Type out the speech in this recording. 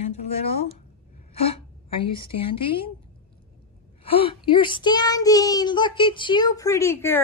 And a little. Are you standing? You're standing. Look at you, pretty girl.